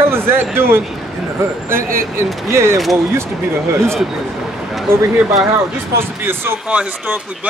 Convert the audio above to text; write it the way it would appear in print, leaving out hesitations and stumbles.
Hell is that doing? In the hood. And yeah, well, it used to be the hood. Used to be the hood. Over here by Howard. This is supposed to be a so-called historically black.